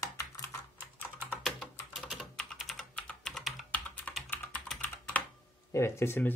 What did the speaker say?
Evet, sesimiz.